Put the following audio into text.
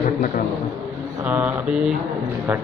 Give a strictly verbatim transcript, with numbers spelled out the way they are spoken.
घटनाक्रम अभी।